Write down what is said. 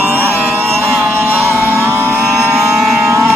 (no speech)